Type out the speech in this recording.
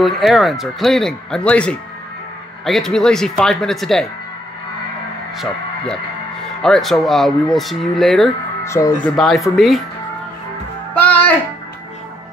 Doing errands or cleaning. I'm lazy. I get to be lazy 5 minutes a day. So, yeah. All right, so we will see you later. So, goodbye from me. Bye!